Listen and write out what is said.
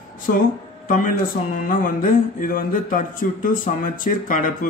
So தமிழில் சொன்னோம்னா வந்து இது வந்து தற்சுட்டு சமச்சீர் கடப்பு.